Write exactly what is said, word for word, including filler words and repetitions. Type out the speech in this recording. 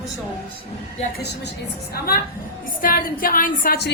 Olmuş. Yakışmış eskisi ama isterdim ki aynı saç.